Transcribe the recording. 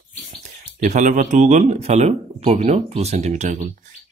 এইফালৰ পৰা 2 গ'ল, ইফালেও ওপৰ পিনেও 2 চেণ্টিমিটাৰ গ'ল।